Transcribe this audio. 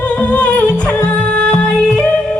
ฉลาย